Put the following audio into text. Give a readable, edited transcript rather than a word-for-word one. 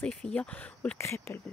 الصيفية والكريب.